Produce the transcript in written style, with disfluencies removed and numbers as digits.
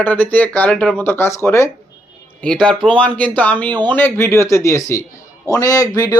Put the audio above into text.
ব্যাটারিতে কারেন্টের মতো কাজ করে। এটার প্রমাণ কিন্তু আমি অনেক ভিডিওতে দিয়েছি, অনেক ভিডিও।